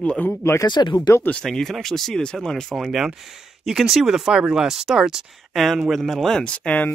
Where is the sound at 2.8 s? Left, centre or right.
Centre.